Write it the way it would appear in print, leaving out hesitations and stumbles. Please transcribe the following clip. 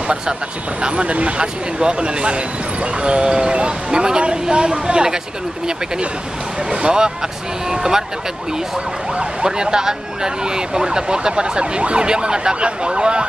Pada saat aksi pertama dan hasil yang dibawakan oleh memang yang didelegasikan untuk menyampaikan itu, bahwa aksi kemarin terkait bis, pernyataan dari pemerintah kota pada saat itu dia mengatakan bahwa